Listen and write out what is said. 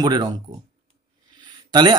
নম্বরের অঙ্ক। তাহলে।